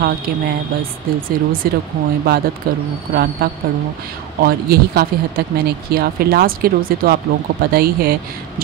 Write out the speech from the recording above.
कि मैं बस दिल से रोज़े रखूँ, इबादत करूँ, कुरान पाक पढ़ूँ, और यही काफ़ी हद तक मैंने किया। फिर लास्ट के रोज़े तो आप लोगों को पता ही है।